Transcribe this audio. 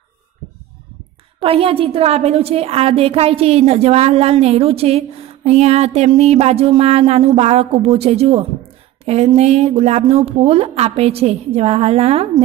તો અહીંયા ચિત્ર આપેલું છે. આ દેખાય છે જવાહરલાલ નહેરુ છે. અહીંયા તેમની બાજુમાં નાનું બાળક ઊભું છે. જુઓ, તેમને ગુલાબનું ફૂલ આપે છે જવાહરલાલ.